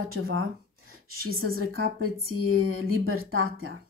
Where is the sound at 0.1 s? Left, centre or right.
Right.